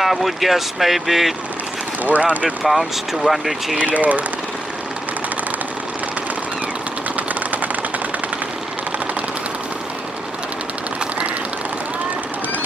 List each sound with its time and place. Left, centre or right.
0.0 s speech: centre
2.0 s speech: right
2.6 s speech: centre
3.7 s speech: right
7.2 s sewing machine: right